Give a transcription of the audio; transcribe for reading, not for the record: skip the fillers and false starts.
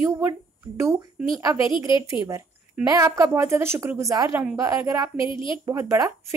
You would do me a very great favour. मैं आपका बहुत ज़्यादा शुक्रगुजार रहूँगा अगर आप मेरे लिए एक बहुत बड़ा।